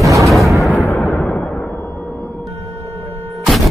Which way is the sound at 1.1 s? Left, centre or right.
Left.